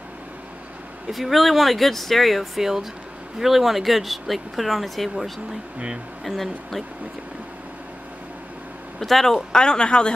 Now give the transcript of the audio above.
If you really want a good stereo field, if you really want a good, like, put it on a table or something. Yeah. And then, like, make it. But that'll, I don't know how the hell.